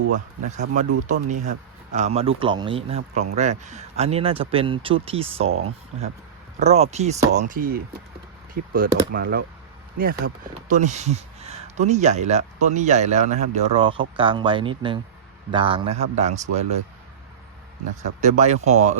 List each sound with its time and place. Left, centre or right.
0.4 s speech: right
6.6 s speech: right
17.8 s speech: right